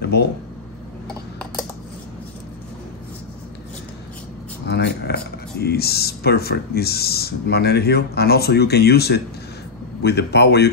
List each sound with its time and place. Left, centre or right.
0.0 s speech: left
4.6 s speech: left